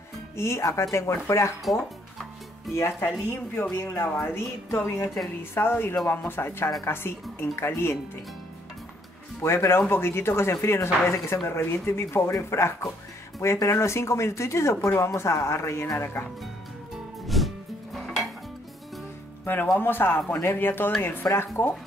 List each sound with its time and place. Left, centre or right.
0.4 s speech: left
2.7 s speech: left
9.4 s speech: left
17.4 s music: centre
17.9 s dishes: centre
19.4 s speech: left